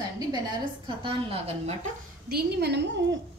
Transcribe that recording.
అండి, బెనారస్ ఖతాన్ లాగా అనమాట. దీన్ని మనము